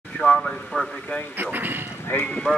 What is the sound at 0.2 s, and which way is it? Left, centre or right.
Speech, left.